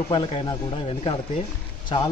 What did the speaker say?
రూపాయలకైనా కూడా వెనకాడితే చాలా.